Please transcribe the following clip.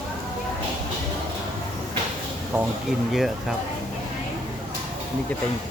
ของกินเยอะครับ นี่จะเป็น